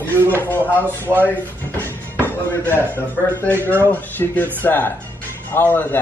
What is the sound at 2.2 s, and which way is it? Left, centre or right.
Speech, left.